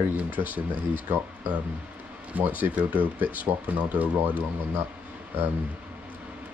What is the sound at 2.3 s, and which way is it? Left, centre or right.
Speech, right.